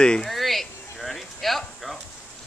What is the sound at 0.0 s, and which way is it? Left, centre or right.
Speech, centre.